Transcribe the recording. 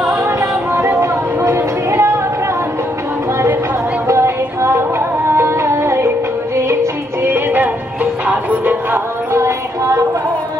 আমার বাঁধন ছেঁড়া প্রাণ তোমার হাওয়ায় হাওয়ায় করেছি যে দান, ফাগুন হাওয়ায় হাওয়ায়।